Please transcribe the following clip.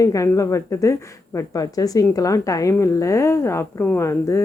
கண்ணில் பட்டுது. But பர்ச்சேசிங்க்கெலாம் time இல்லை. அப்புறம் வந்து.